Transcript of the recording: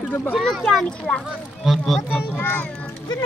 क्या निकला? बहुत बहुत।